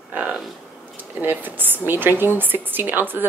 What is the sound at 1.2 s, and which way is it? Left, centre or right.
A woman's voice, right.